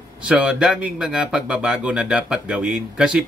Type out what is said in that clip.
So, daming mga pagbabago na dapat gawin kasi.